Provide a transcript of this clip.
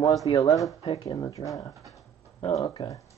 Was the 11th pick in the draft. Oh, okay.